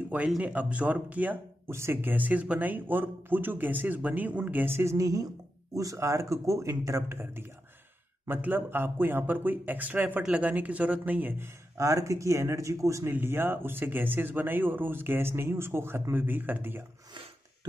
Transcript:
Oil ने absorb किया, उससे गैसेस बनाई और वो जो गैसेस बनी उन गैसेस ने ही उस आर्क को इंटरप्ट कर दिया। मतलब आपको यहाँ पर कोई एक्स्ट्रा एफर्ट लगाने की जरूरत नहीं है। आर्क की एनर्जी को उसने लिया, उससे गैसेस बनाई और उस गैस ने ही उसको खत्म भी कर दिया। तो।